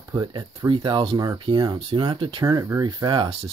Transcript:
Put at 3,000 RPM. So you don't have to turn it very fast.